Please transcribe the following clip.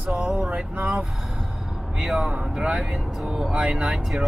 So right now we are driving to I-90.